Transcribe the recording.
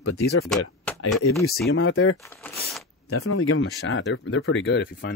But these are good. If you see them out there, definitely give them a shot. They're pretty good if you find.